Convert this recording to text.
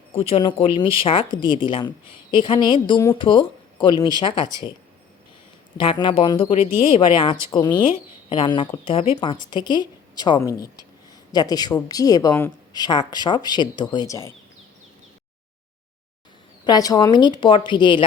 কুচনো কলমি শাক দিয়ে দিলাম। এখানে দু মুঠো কলমি শাক আছে। ঢাকনা বন্ধ করে দিয়ে এবারে আঁচ কমিয়ে রান্না করতে হবে 5 থেকে 6 মিনিট, যাতে সবজি এবং শাক সব সেদ্ধ হয়ে যায়। প্রায় 6 মিনিট পর ফিরে এলাম।